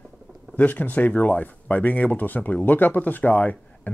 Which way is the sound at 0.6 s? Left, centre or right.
Left.